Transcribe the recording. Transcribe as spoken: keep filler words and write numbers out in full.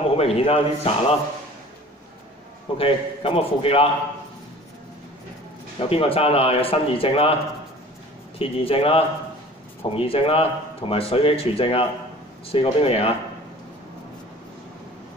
好明顯啦，啲雜啦。OK，咁個負極啦，有邊個爭啊？有鋅二正啦、鐵二正啦、銅二正啦，同埋水嘅 H 正啊，四個邊個贏啊？